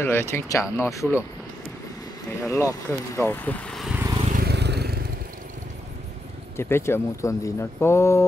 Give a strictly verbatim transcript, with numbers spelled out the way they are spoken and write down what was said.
Rồi thanh trả nó xuống luôn. Này lọt cơn gầu xuống. Chỉ biết chợ một tuần gì nó bố.